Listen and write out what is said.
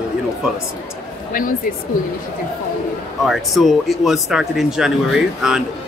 You know, follow suit. When was this school initiative founded? All right, so it was started in January, and